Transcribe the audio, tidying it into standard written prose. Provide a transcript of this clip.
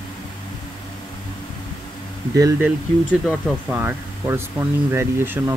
Del del qj dot of r, corresponding variation.